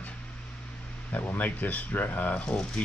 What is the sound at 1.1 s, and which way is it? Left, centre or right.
Speech, left.